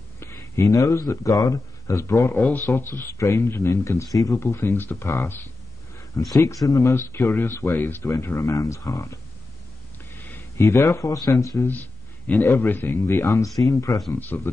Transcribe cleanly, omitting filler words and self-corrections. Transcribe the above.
He knows that God has brought all sorts of strange and inconceivable things to pass, and seeks in the most curious ways to enter a man's heart. He therefore senses in everything the unseen presence of the